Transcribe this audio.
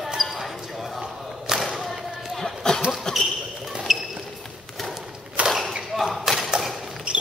马英九啊。